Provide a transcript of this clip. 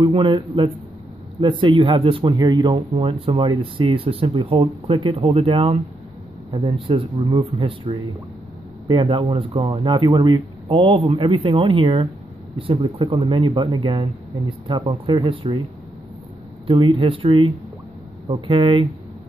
We want to let's say you have this one here you don't want somebody to see, so simply click it, hold it down, and then it says remove from history. Bam, that one is gone. Now if you want to read all of them, everything on here, you simply click on the menu button again and you tap on clear history, delete history, okay.